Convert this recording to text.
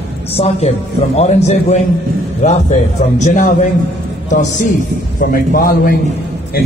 Saqib from Aurangzeb Wing, Rafe from Jinnah Wing, Tausif from Iqbal Wing, and